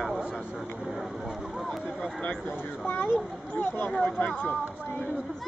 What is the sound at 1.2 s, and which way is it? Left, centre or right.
Speech, centre.